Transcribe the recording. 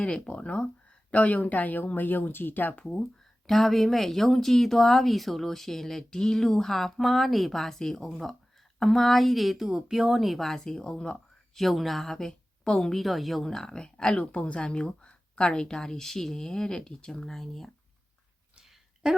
တယ်ပေါ့နော်တော်ရုံတန်ရုံမယုံကြည်တတ်ဘူး။ဒါပေမဲ့ယုံကြည်သွားပြီဆိုလို့ရှိရင်လေဒီလူဟာမှားနေပါစေအောင်တော့အမှားကြီးတွေသူ့ကိုပြောနေပါစေအောင်တော့ယုံတာပဲပုံပြီးတော့ယုံတာပဲအဲ့လိုပုံစံမျိုး character တွေရှိတယ်တဲ့ဒီ Gemini တွေက။